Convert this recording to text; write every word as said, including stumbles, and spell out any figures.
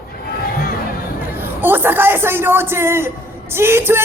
오사카에서 이루어질 지이십이.